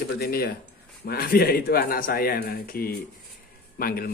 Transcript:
Seperti ini ya. Maaf ya, itu anak saya lagi manggil.